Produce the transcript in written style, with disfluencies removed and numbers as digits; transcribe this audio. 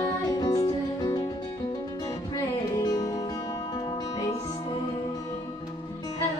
Lion's Den. I pray they stay.